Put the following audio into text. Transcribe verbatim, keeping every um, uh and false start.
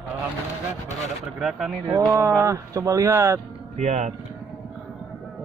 Alhamdulillah guys, baru ada pergerakan nih dari Wah, coba lihat. Lihat.